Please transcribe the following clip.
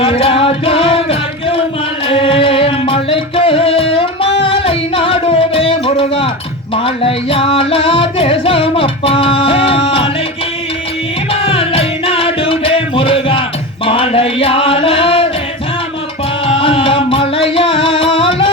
ராஜா மலைக்கு மலை நாடுவே முருகா மலையாள தேசமப்பா. மலைக்கு மலை நாடுவே முருகா மலையாள தேசமப்பா. அந்த மலையாள.